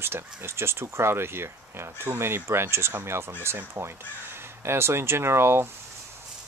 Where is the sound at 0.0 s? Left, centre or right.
Right.